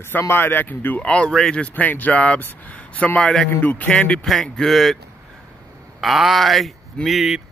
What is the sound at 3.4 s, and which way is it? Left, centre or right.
Speech, left.